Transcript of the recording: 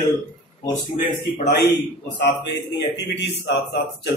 और स्टूडेंट्स की पढ़ाई और साथ में इतनी एक्टिविटीज साथ साथ चल।